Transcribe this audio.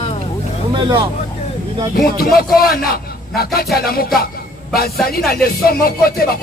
Mutu moko wana na kati ya Lamuka bazali na leçon moko te.